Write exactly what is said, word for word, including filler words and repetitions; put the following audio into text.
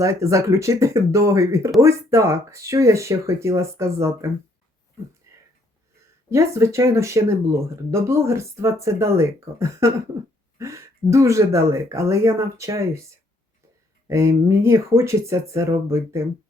Заключити договір. Ось так. Що я ще хотіла сказати? Я, звичайно, ще не блогер. До блогерства це далеко. Дуже далеко, але я навчаюся. Е, Мені хочеться це робити.